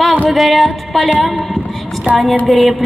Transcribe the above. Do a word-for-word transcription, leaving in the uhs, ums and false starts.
Выгорят поля, станет гриб.